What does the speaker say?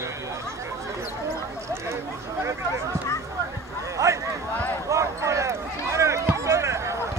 Ај!